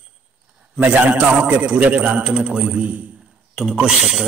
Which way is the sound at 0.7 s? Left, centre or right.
Right.